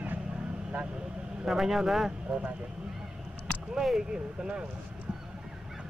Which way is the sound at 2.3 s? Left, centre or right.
Right.